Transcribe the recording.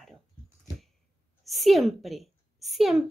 Siempre, siempre.